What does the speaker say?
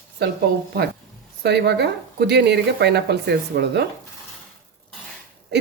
ಸ್ವಲ್ಪ ಉಪ್ಪು ಹಾಕಿ. ಸೊ ಇವಾಗ ಕುದಿಯೋ ನೀರಿಗೆ ಪೈನಾಪಲ್ ಸೇರಿಸ್ಕೊಳ್ಳೋದು.